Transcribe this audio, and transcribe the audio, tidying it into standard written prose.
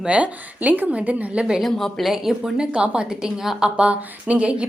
லிங்கம் வந்து நல்ல வேலை மாப்பிள்ளை, என் பொண்ணை காப்பாத்திட்டீங்க அப்பா, நீங்கள்.